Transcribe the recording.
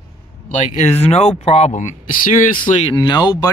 Like, is no problem. Seriously, nobody.